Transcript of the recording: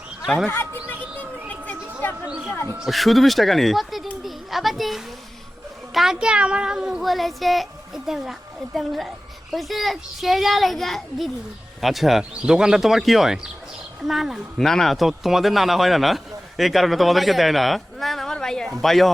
তাহলে শুধু 20 টাকা নিই? প্রতিদিন দিই, আবার দিই। তাকে আমার আম্মু বলেছে এটা বলছে সে যা লেগা দিয়ে দিবি। আচ্ছা, দোকানদার তোমার কি হয়? না না। না না, তো তোমাদের নানা হয় না? না, এই কারণে তোমাদেরকে দেয় না। না না, আমার ভাই হয়। ভাইয়া।